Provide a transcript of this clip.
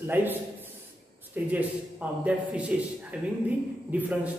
Life stages of that fishes having the different.